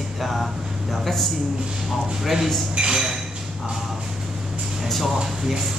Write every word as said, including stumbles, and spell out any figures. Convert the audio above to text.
Uh, the vaccine of rabies. Yeah. Uh, and so on. Yes.